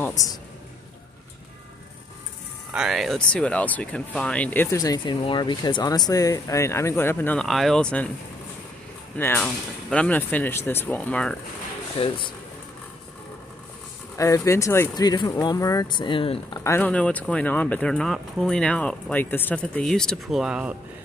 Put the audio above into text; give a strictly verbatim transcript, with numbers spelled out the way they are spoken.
Else. All right, let's see what else we can find, if there's anything more, because honestly, I mean, I've been going up and down the aisles and now, but I'm gonna finish this Walmart because I've been to like three different Walmarts and I don't know what's going on, but they're not pulling out like the stuff that they used to pull out.